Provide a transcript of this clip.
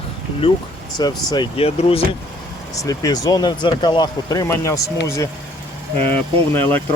Люк, це все є, друзі. Сліпі зони в дзеркалах, утримання в смузі, повне електро.